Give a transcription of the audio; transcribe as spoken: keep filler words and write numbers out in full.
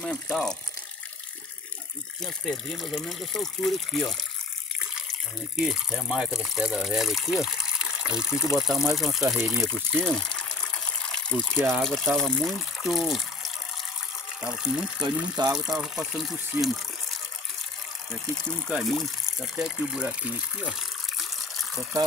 Mental. Aqui tinha as pedrinhas mais ou menos dessa altura aqui, ó. Aqui é a marca das pedras velhas aqui, ó. Eu tinha que botar mais uma carreirinha por cima, porque a água tava muito, tava com muito, caindo muita água, tava passando por cima. E aqui tinha um caninho, tá até aqui o buraquinho aqui, ó. Só tava